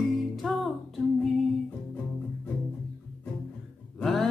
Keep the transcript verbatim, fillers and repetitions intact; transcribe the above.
Talk to me.